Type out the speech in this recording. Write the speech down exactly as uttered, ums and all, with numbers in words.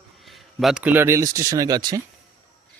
Badkulla rail স্টেশনের কাছে।